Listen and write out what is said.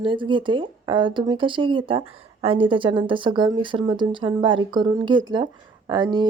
घेते, तुम्ही कसे घेता. आणि त्याच्यानंतर सगळं मिक्सरमधून छान बारीक करून घेतलं आणि.